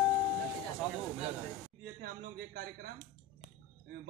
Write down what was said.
फंसा दो, मजा आ जाएगा। दिए थे हम लोग एक कार्यक्रम।